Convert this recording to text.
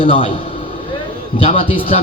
নয়। জামাত ইসলাম।